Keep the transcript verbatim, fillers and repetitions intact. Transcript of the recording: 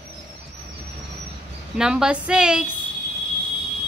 Number six.